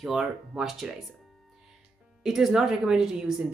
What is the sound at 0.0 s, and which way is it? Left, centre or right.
Speech, centre.